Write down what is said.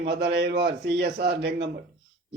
మొదలైన వారు సిఎస్ఆర్ లింగమూర్తి.